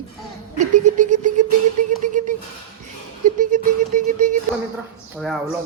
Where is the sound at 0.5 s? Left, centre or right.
Right.